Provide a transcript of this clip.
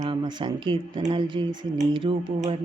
నామ సంకీర్తనలు చేసి నీ రూపు.